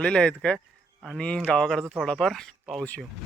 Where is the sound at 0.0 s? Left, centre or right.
Centre.